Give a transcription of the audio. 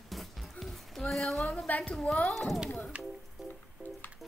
Oh my god, I want to go back to Rome.